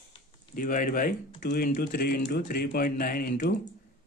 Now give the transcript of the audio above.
Divide by 2 into 3 into 3.9 into।